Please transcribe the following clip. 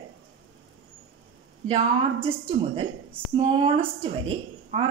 Largest മുതൽ smallest വരെ.